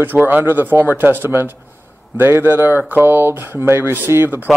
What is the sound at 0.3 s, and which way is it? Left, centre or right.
Speech, right.